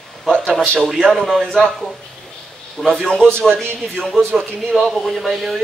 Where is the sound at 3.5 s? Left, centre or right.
Centre.